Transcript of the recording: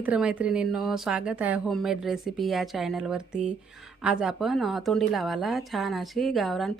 मित्रमैत्रिणींनो, स्वागत आहे homemade recipe या चॅनलवरती. आज आपण तोंडी लावायला छान अशी गावरान.